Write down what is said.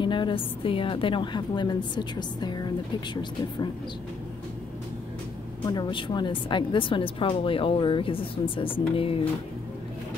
You notice they don't have lemon citrus there, and the picture's different. Wonder which one is, this one is probably older because this one says new.